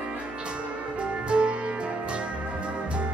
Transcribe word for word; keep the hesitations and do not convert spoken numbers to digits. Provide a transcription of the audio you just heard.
(no speech)